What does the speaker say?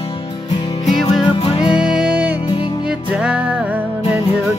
He will bring you down and he'll